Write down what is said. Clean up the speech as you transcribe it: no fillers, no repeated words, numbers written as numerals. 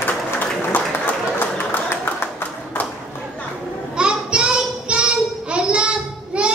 I love.